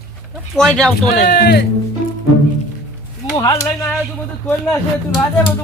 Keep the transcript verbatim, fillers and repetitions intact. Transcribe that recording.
કોઈ જ આવતો નહીં. હું હાલ લઈને આવ્યો છું, બધું તોડી નાખે તું રાજે બધું.